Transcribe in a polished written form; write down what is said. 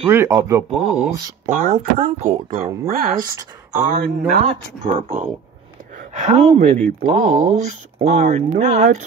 Three of the balls are purple. The rest are not purple. How many balls are not